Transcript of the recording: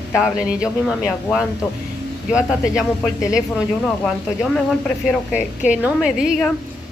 Ni yo misma me aguanto. Yo hasta te llamo por teléfono, yo no aguanto. Yo mejor prefiero que no me digan.